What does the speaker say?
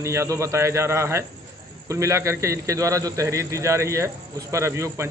यादव बताया जा रहा है। कुल मिलाकर के इनके द्वारा जो तहरीर दी जा रही है उस पर अभियोग।